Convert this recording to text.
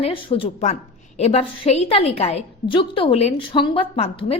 সুযোগ পান। এবার সেই তালিকায় যুক্ত হলেন সংবাদ মাধ্যমের।